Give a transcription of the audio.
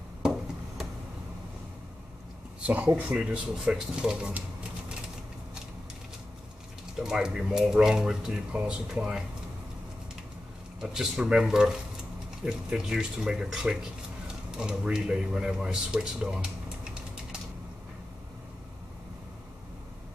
So hopefully this will fix the problem. There might be more wrong with the power supply. I just remember it used to make a click on a relay whenever I switched it on.